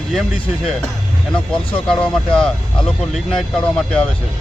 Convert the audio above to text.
GMDC છે એનો કોલસો કાઢવા માટે આ લોકો લિગ્નાઇટ કાઢવા માટે આવે છે.